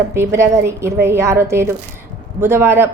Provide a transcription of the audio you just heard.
ఫిబ్రవరి 26వ తేదీ బుధవారం.